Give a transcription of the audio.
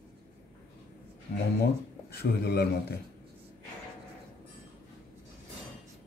মোহাম্মদ শহীদুল্লাহর মতে।